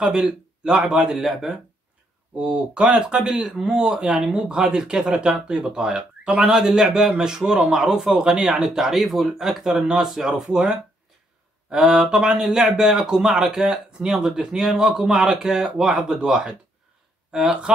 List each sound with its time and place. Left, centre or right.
0.0 s a man's voice: centre
2.3 s speech: centre
11.7 s speech: centre